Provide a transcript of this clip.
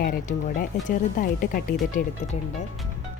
ക്യാരറ്റും കൂടെ ചെറുതായിട്ട് കട്ട് ചെയ്തിട്ട് എടുത്തിട്ടുണ്ട്.